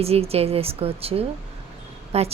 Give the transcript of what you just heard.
ఈజీగా చేసేసుకోవచ్చు.